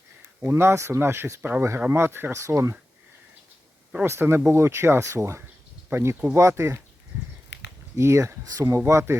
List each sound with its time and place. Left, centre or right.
0.5 s speech: right
1.4 s speech: right
1.9 s speech: right
4.0 s speech: right
7.9 s speech: right
8.8 s speech: right